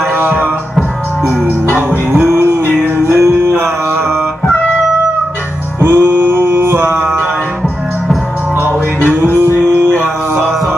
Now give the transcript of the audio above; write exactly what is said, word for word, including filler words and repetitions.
Ooh, ah. Ooh, ah. Ooh, ah.